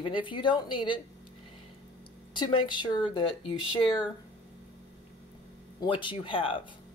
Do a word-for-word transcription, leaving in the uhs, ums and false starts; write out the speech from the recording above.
Even if you don't need it, to make sure that you share what you have.